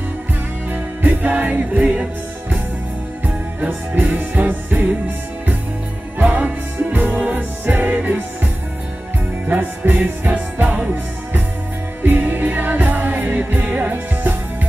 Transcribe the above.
Tikai prieks, tas prieks, kas dzimst pats no sevis, tas prieks, kas tavs, ienaidies.